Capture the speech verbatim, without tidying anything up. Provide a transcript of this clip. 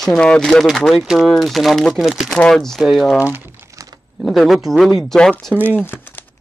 Uh, the other breakers, and I'm looking at the cards. They, uh, you know, they looked really dark to me.